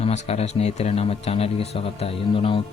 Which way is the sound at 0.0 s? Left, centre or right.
Left.